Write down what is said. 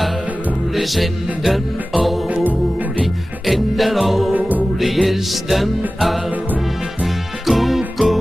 Uil is in den olie, in den olie is den uil. Koekoek.